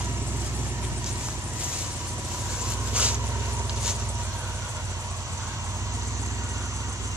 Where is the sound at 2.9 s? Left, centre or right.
Right.